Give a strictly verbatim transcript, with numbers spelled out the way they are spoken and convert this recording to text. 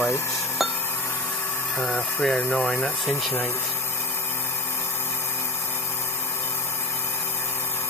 Eight, uh, three oh nine, that's inch and eight.